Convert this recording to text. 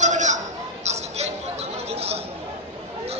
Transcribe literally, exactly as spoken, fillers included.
যাবে না, আজকে গেট বন্ধ করে দিতে হয়।